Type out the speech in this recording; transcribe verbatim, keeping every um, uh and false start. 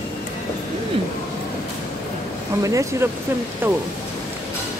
Hmm. Namanya sirup krim.